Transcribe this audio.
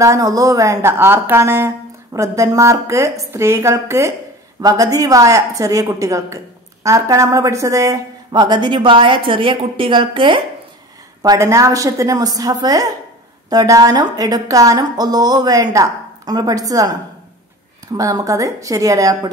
ഒളു വേണ്ട. ആർക്കാണ്? വൃദ്ധന്മാർക്ക്, സ്ത്രീകൾക്ക്, വകതിരിവായ ചെറിയ കുട്ടികൾക്ക്. ആർക്കാണ് നമ്മൾ പഠിച്ചത്? വകതിരിവായ ചെറിയ കുട്ടികൾക്ക് പഠനാവശ്യത്തിന് മുസ്ഹഫ് തൊടാനും എടുക്കാനും ഒളു വേണ്ട. നമ്മൾ പഠിച്ചതാണ്. അപ്പൊ നമുക്കത് ശരി അടയാളപ്പെടുത്താം.